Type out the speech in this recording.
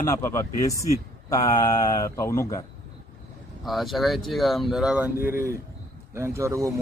Panapa pabhesi paunogara. Ah, chakaitika mudhara kwandiri, ndanitoriwo.